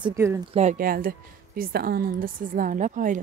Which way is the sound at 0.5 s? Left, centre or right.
Right.